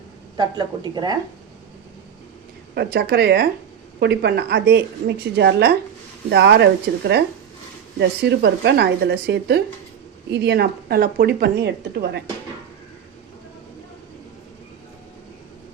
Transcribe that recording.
தட்டில் கொட்டிக்கிறேன். இப்போ சர்க்கரையை பொடி பண்ண அதே மிக்சி ஜாரில் இந்த ஆற வச்சுருக்கிற இந்த சிறு பருப்பை நான் இதில் சேர்த்து இதையை நான் நல்லா பொடி பண்ணி எடுத்துகிட்டு வரேன்.